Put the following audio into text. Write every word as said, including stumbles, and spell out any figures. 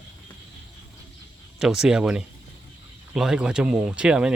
เจ้าเชื่อบ่นี่ ร้อยกว่าชั่วโมงเชื่อไหม?